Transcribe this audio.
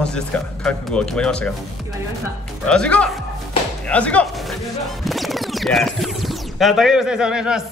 ちですか？覚悟は決まりましたか？決まりました。よし行こう、よし行こう。Yes。さあ、竹内先生お願いします。